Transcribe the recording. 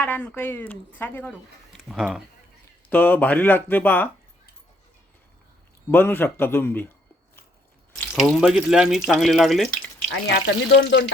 आणि काही साधे काढू. हां, तर भारी लागते पहा, बनवू शकता तुम्ही बी. खाऊन बघितले आम्ही, चांगले लागले. आणि आता मी दोन दोन.